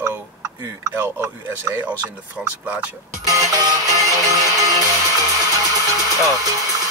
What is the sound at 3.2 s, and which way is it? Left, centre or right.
Music, right.